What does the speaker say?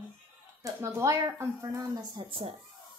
But Maguire and Fernandes hits it.